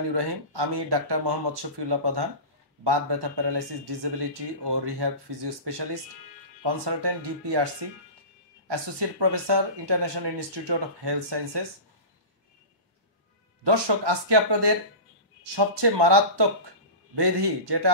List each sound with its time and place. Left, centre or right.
0.1 s a man's voice: right
13.7 s a man's voice: right